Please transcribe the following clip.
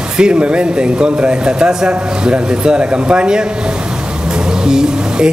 Firmemente en contra de esta tasa durante toda la campaña y